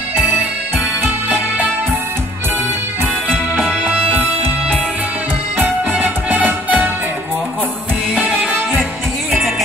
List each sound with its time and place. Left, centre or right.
5.6 s music: right
8.1 s music: right